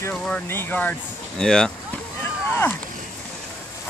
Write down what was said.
Should wear knee guards. Yeah.